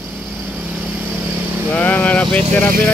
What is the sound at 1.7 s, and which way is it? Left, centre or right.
Speech, centre.